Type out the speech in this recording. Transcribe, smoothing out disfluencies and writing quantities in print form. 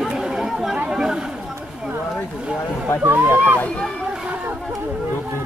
পাশে।